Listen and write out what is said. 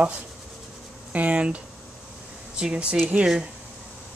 Off, and as you can see here,